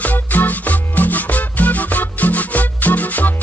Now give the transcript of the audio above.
(no speech)